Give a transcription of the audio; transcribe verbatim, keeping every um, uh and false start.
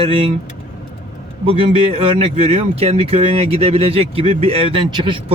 Bugün bir örnek veriyorum. Kendi köyüne gidebilecek gibi bir evden çıkış.